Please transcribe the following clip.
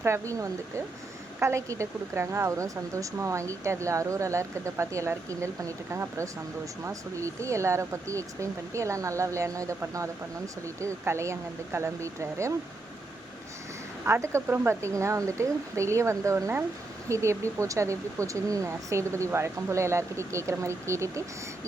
பிரவீன் வந்துட்டு கலைக்கிட்ட கொடுக்குறாங்க. அவரும் சந்தோஷமாக வாங்கிக்கிட்டு அதில் அரோரெல்லாம் இருக்கிறத பார்த்து எல்லோரும் கிண்டல் பண்ணிகிட்டு இருக்காங்க. அப்புறம் சந்தோஷமாக சொல்லிவிட்டு எல்லாரை பற்றி எக்ஸ்பிளைன் பண்ணிட்டு எல்லாம் நல்லா விளையாடணும், இதை பண்ணணும் அதை பண்ணணும்னு சொல்லிட்டு கலை அங்கேருந்து கிளம்பிடுறாரு. அதுக்கப்புறம் பார்த்திங்கன்னா வந்துட்டு வெளியே வந்தோடனே இது எப்படி போச்சு அது எப்படி போச்சுன்னு சேதுபதி வழக்கம் போல் எல்லாருக்கிட்டையும் கேட்குற மாதிரி கேட்டுட்டு.